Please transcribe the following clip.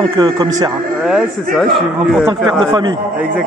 Tant que commissaire. Hein. Ouais, c'est ça, je suis venu en tant que père de famille. Exactement.